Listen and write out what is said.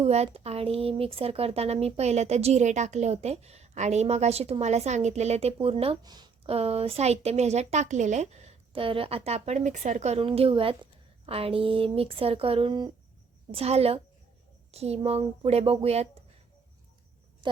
घेऊयात. आणि मिक्सर करताना मी पहिलं तर जिरे टाकले होते आणि मगाशी तुम्हाला सांगितलेले ते पूर्ण साहित्य मी ह्याच्यात टाकलेलं आहे. तर आता आपण मिक्सर करून घेऊयात आणि मिक्सर करून झालं की मग पुढे बघूयात.